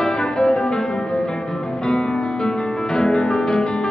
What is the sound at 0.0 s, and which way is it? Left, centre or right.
Music, left.